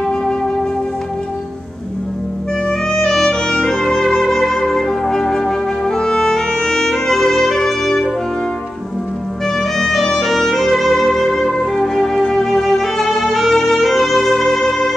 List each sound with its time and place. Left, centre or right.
0.0 s music: centre
2.9 s music: centre
9.6 s music: centre